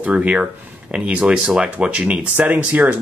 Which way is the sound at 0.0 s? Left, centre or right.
Centre.